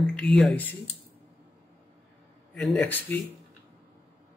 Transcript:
TIC, NXP.